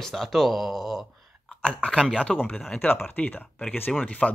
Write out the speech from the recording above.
Ha cambiato completamente la partita, perché se uno ti fa